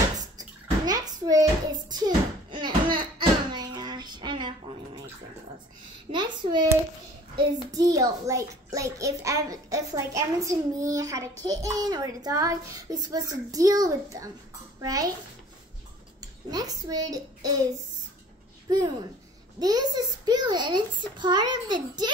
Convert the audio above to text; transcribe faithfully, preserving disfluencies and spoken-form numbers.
Next word is tune. No, no, oh my gosh, I'm not following my examples. Next word is deal. Like, like if if like Evans and me had a kitten or a dog, we're supposed to deal with them, right? Next word is spoon. There's a spoon and it's part of the dish.